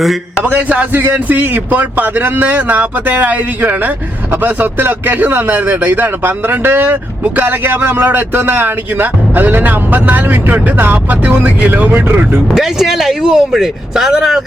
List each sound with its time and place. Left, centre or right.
0.4 s speech: right
11.9 s speech: right
12.5 s speech: centre